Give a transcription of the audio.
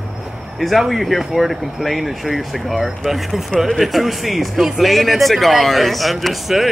Is that what you're here for, to complain and show your cigar? Not complain. The two C's, complain and cigars. I'm just saying.